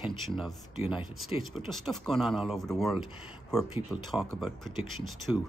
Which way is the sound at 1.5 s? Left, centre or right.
Centre.